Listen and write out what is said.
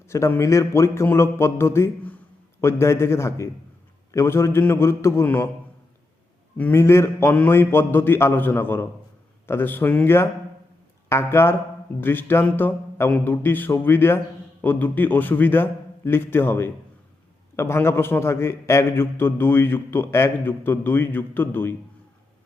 সেটা মিলের পরীক্ষামূলক পদ্ধতি অধ্যায় থেকে থাকে। এবছরের জন্য গুরুত্বপূর্ণ, মিলের অন্বয়ী পদ্ধতি আলোচনা করো, তাদের সংজ্ঞা, আকার, দৃষ্টান্ত এবং দুটি সুবিধা ও দুটি অসুবিধা লিখতে হবে। ভাঙ্গা প্রশ্ন থাকে 1 যুক্ত 2 যুক্ত 1 যুক্ত 2 যুক্ত 2।